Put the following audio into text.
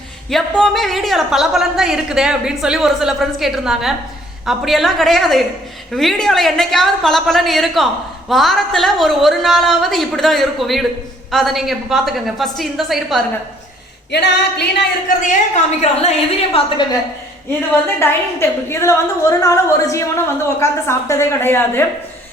எப்போவுமே வீடியோவில் பல பலன் தான் இருக்குதே அப்படின்னு சொல்லி ஒரு சில ஃப்ரெண்ட்ஸ் கேட்டிருந்தாங்க. அப்படியெல்லாம் கிடையாது. வீடியோவில் என்னைக்காவது பல பலன்னு இருக்கும். வாரத்தில் ஒரு நாளாவது இப்படி தான் இருக்கும் வீடு. அதை நீங்கள் இப்போ பார்த்துக்கோங்க. ஃபஸ்ட்டு இந்த சைடு பாருங்கள். ஏன்னா க்ளீனாக இருக்கிறதையே காமிக்கிறோம்ல, இதையும் பார்த்துக்கோங்க. இது வந்து டைனிங் டேபிள். இதில் வந்து ஒரு நாளும் ஒரு ஜீவனும் வந்து உட்காந்து சாப்பிட்டதே கிடையாது.